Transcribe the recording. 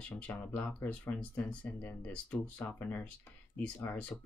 Calcium channel blockers, for instance, and then the stool softeners. These are